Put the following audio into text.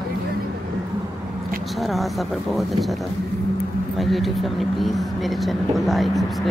अच्छा रहा सफ़र, बहुत अच्छा था। My YouTube family, please मेरे चैनल को लाइक, सब्सक्राइब।